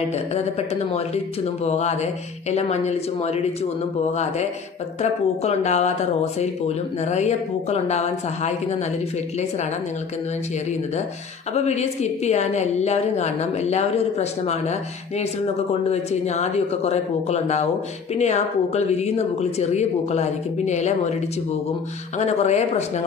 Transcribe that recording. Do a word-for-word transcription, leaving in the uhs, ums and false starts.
അതായത് പെട്ടെന്ന് മുരടിച്ചൊന്നും പോകാതെ, ഇല മഞ്ഞളിച്ചും മുരടിച്ചും ഒന്നും പോകാതെ, അത്ര പൂക്കളുണ്ടാവാത്ത റോസയിൽ പോലും നിറയെ പൂക്കളുണ്ടാവാൻ സഹായിക്കുന്ന നല്ലൊരു ഫെർട്ടിലൈസറാണ് നിങ്ങൾക്ക് ഇന്ന് ഞാൻ ഷെയർ ചെയ്യുന്നത്. അപ്പോൾ വീഡിയോ സ്കിപ്പ് ചെയ്യാൻ എല്ലാവരും കാണണം. എല്ലാവരും ഒരു പ്രശ്നമാണ്, നേഴ്സറിൽ നിന്നൊക്കെ കൊണ്ടുവച്ച് കഴിഞ്ഞാൽ ആദ്യമൊക്കെ കുറേ പൂക്കളുണ്ടാവും, പിന്നെ ആ പൂക്കൾ വിരിയുന്ന പൂക്കൾ ചെറിയ പൂക്കളായിരിക്കും, പിന്നെ ഇല മുരടിച്ച് പോകും, അങ്ങനെ കുറേ പ്രശ്നങ്ങൾ.